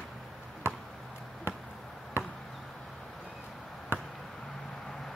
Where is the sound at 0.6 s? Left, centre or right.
Left.